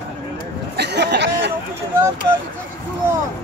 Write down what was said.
Open it up, bro. You're taking too long.